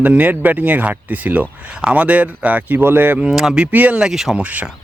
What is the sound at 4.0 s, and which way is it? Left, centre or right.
Speech, centre.